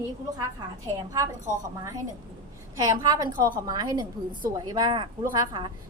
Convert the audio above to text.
นี้คุณลูกค้าขาแถมผ้าพันคอขาวม้าให้หนึ่งผืนแถมผ้าพันคอขาวม้าให้หนึ่งผืนสวยมากคุณลูกค้าขา